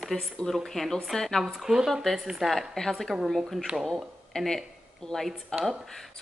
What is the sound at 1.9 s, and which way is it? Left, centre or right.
Speech, centre.